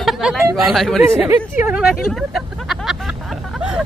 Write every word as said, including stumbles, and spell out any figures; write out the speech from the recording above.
কিবা লাই। কিবা লাই মাৰিছে। চিঞৰ মাৰিলে।